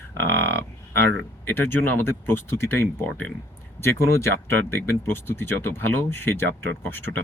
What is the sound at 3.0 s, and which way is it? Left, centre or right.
Speech, centre.